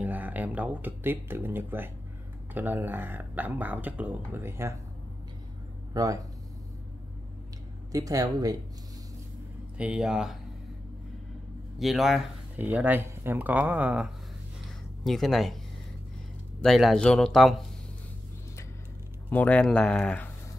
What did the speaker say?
Là em đấu trực tiếp từ bên Nhật về, cho nên là đảm bảo chất lượng quý vị ha. Rồi tiếp theo quý vị thì dây loa thì ở đây em có như thế này. Đây là Jonathan, model là.